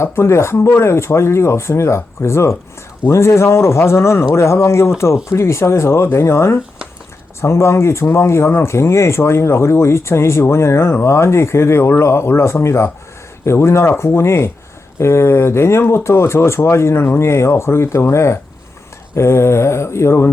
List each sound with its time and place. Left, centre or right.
0.0 s speech: left